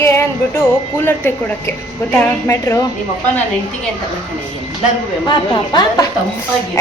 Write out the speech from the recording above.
ಅಂದ್ಬಿಟ್ಟು ಕೂಲರ್ ತೆಕ್ಕೊಡಕ್ಕೆ ಗೊತ್ತಾ ಮ್ಯಾಟ್ರು. ನಿಮ್ಮಪ್ಪ ನನ್ನ ಹೆಂಡತಿಗೆ ಅಂತ ಕಣೆ, ಎಲ್ಲರಿಗೂ ಪಾಪ, ಪಾಪ. ತಂಪಾಗಿ.